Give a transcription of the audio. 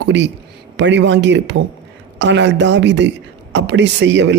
கூறி பழி வாங்கியிருப்போம். ஆனால் தாவீது அப்படி செய்யவில்லை.